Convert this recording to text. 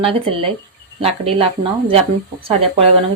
घेतलेलं आहे, लाकडी लाटणं जे आपण साध्या पोळ्या बनवतो.